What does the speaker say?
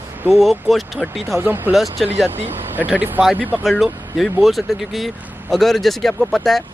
तो वो cost 30,000 plus चली जाती, या 35 भी पकड़ लो, ये भी बोल सकते हो। क्योंकि अगर जैसे कि आपको पता है।